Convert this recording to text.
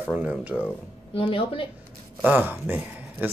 From them, Joe. You want me to open it? Oh, man. It's